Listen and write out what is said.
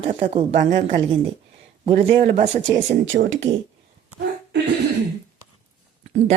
భంగం కలిగింది. గురుదేవులు బస చేసిన చోటికి.